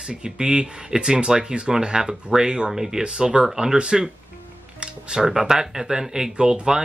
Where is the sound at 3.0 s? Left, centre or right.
Right.